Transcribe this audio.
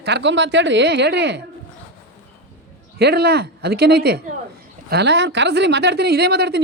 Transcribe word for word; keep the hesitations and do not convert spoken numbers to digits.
ಕರ್ಕೊಂಬ ಅಂತ ಹೇಳ್ರಿ, ಹೇಳ್ರಿ, ಹೇಳ್ರಲ್ಲ, ಅದಕ್ಕೇನೈತೆ? ಅಲ್ಲ, ಕರೆಸ್ರಿ, ಮಾತಾಡ್ತೀನಿ, ಇದೇ ಮಾತಾಡ್ತೀನಿ.